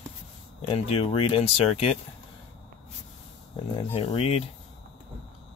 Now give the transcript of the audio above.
And do read in circuit, and then hit read.